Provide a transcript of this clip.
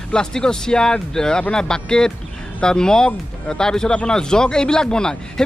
প্লাষ্টিকৰ চেয়াৰ, আপোনাৰ বাকেট, তাৰ মগ, তাৰপিছত আপোনাৰ জগ, এইবিলাক বনায়।